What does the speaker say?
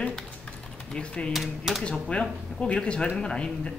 exam 이렇게 적고요. 꼭 이렇게 적어야 되는 건 아닌데.